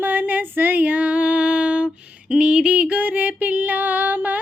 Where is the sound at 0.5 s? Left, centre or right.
Right.